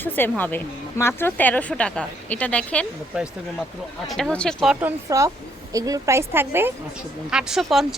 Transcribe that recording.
Same হবে, মাত্র 1300 টাকা। এটা দেখেন, প্রাইস থাকবে মাত্র। এটা হচ্ছে কটন ফ্রক, এগুলোর প্রাইস থাকবে 850।